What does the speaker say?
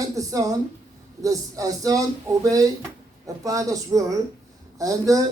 The son obey the father's will, and